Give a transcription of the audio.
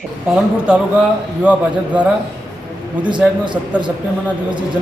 પાલનપુર તાલુકા યુવા ભાજપ દ્વારા મોદી સાહેબનો 17 સપ્ટેમ્બરના દિવસે.